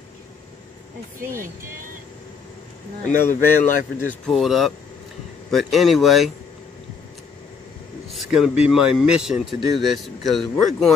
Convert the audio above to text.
I see. Nice. Another Vanlifer just pulled up. But anyway, it's going to be my mission to do this because we're going.